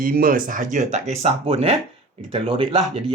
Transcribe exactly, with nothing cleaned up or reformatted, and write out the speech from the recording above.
Lima sahaja, tak kisah pun eh. Kita lorek lah. Jadi.